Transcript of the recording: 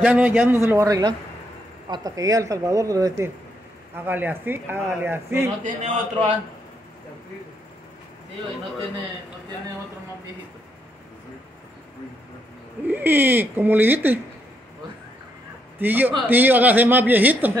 Ya no se lo va a arreglar. Hasta que llegue a El Salvador le va a decir, hágale así, hágale así. No tiene otro antes. Sí, y no tiene otro más viejito. Sí, ¿cómo le dijiste? Tío, tío, hágase más viejito.